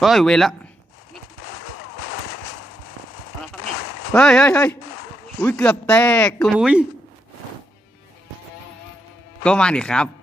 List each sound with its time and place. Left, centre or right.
0.0 s speech: centre
4.1 s speech: centre
9.4 s speech: centre